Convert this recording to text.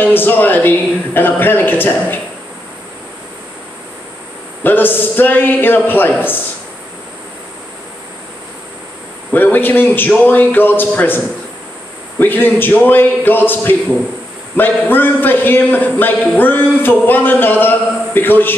Anxiety and a panic attack. Let us stay in a place where we can enjoy God's presence. We can enjoy God's people. Make room for Him, make room for one another, because